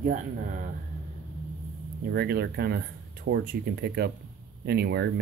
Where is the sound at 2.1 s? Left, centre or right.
Right.